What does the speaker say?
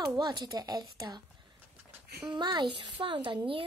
Watched as the mice found a new.